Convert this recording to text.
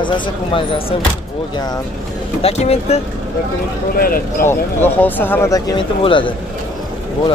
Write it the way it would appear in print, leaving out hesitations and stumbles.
Kanalizatsiya, kanalizatsiya bo'lgan. Dokumenti? Dokument bo'lmaydi. Xo'p, xudo xohlasa hamma dokumenti bo'ladi.